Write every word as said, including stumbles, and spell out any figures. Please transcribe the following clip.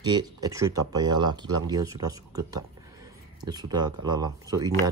Sikit X-ray tak payahlah, kilang dia sudah suka ketat. Dia sudah kat dalam. So ini.